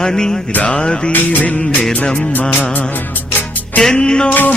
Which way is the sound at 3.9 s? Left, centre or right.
Left.